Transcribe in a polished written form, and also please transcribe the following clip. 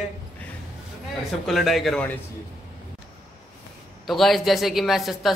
और सबको लड़ाई करवानी चाहिए। तो गाइस जैसे कि मैं सस्ता।